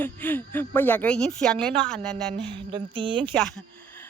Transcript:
บ่อยากได้ยินเสียงเลยเนาะอันนั้นดนตรีจั่งซี้